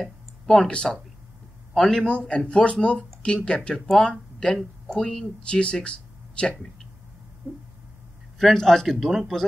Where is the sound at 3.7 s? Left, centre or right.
Centre; by 6.5 s left.